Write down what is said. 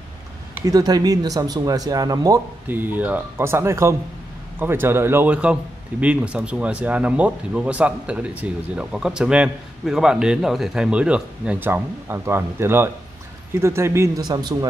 Khi tôi thay pin cho Samsung Galaxy A51 thì có sẵn hay không? Có phải chờ đợi lâu hay không? Thì pin của Samsung Galaxy A51 thì luôn có sẵn tại các địa chỉ của di động cao cấp.vn. Vì các bạn đến là có thể thay mới được, nhanh chóng, an toàn và tiện lợi. Khi tôi thay pin cho Samsung.